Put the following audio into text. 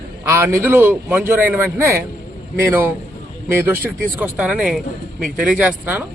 ఆ నిధులు మంజూరైన వెంటనే నేను మీ దృష్టికి తీసుకొస్తానని మీకు తెలియజేస్తున్నాను.